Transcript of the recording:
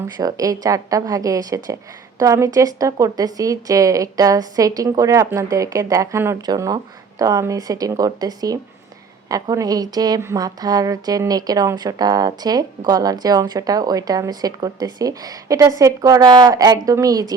অংশ, এই চারটা ভাগে এসেছে। তো আমি চেষ্টা করতেছি যে একটা সেটিং করে আপনাদেরকে দেখানোর জন্য। তো আমি সেটিং করতেছি। এখন এই যে মাথার যে নেকের অংশটা আছে, গলার যে অংশটা, ওইটা আমি সেট করতেছি। এটা সেট করা একদমই ইজি।